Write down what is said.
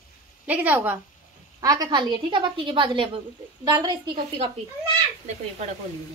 लेके जाओगा, आके खा लिए, ठीक है? बाकी के बाद ले डाल रहे इसकी कॉपी। देखो ये पड़ा खोल।